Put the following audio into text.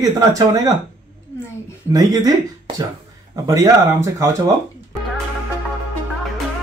इतना अच्छा बनेगा? नहीं। नहीं की थी। चलो अब बढ़िया, आराम से खाओ चबाओ।